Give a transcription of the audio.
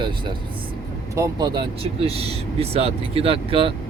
Arkadaşlar, pompadan çıkış 1 saat 2 dakika.